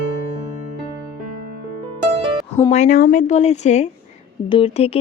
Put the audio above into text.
হুমায়ূন আহমেদ বলেছে, দূর থেকে।